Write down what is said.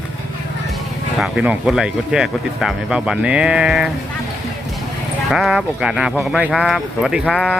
ฝากพี่น้องกดไลค์กดแชร์กดติดตามให้เบ้าบันแน่ ครับ โอกาสหน้าพอกันไหมครับ สวัสดีครับ